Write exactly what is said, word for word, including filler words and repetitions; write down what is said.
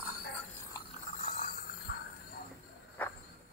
(no speech)